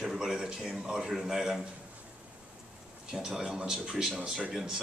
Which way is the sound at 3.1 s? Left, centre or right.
Centre.